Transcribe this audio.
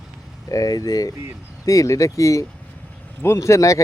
এই যে তিল, এটা কি বুনছে না?